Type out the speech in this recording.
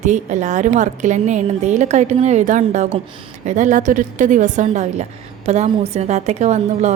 എല്ലാവരും വർക്കിൽ തന്നെയാണ്. എന്തെങ്കിലുമൊക്കെ ആയിട്ട് ഇങ്ങനെ എഴുതാനുണ്ടാകും. എഴുതാനില്ലാത്തൊരൊറ്റ ദിവസം ഉണ്ടാവില്ല. അപ്പോൾ അതാ മൂസിന താത്തയൊക്കെ വന്ന്.